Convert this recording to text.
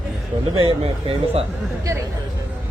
ഫേമസാ. എനിക്കറിയില്ല.